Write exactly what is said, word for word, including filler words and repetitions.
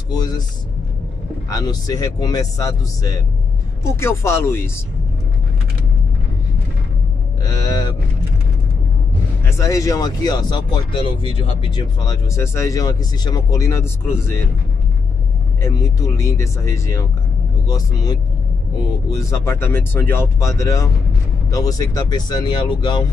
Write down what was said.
Coisas a não ser recomeçar do zero. Por que eu falo isso? É... Essa região aqui, ó, só cortando o vídeo rapidinho pra falar de você. Essa região aqui se chama Colina dos Cruzeiros. É muito linda essa região, cara. Eu gosto muito. O, os apartamentos são de alto padrão. Então você que tá pensando em alugar um